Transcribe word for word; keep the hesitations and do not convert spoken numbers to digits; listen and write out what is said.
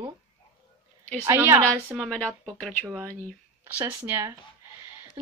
A já. Jestli máme dát, jestli máme dát pokračování. Přesně.